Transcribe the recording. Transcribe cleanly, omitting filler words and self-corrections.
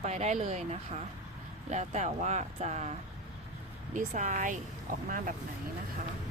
ไปได้เลยนะคะ แล้วแต่ว่าจะ ดีไซน์ออกมาแบบไหนนะคะ